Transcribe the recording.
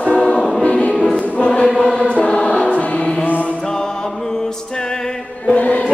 Laudamus te.